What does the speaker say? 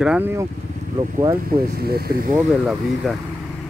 Cráneo, lo cual pues le privó de la vida.